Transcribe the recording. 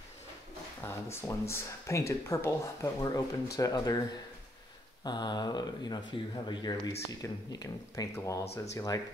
This one's painted purple, but we're open to other, you know, if you have a year lease, you can paint the walls as you like.